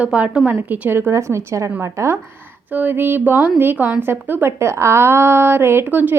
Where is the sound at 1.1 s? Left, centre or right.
Right.